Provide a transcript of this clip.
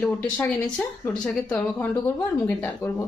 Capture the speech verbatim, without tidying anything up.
লোটে শাক এনেছে, লোটে শাকের ঘন্ট করবো আর মুগের ডাল করবো।